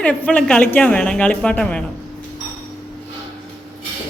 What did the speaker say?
എപ്പോഴും കളിക്കാൻ വേണം, കളിപ്പാട്ടം വേണം.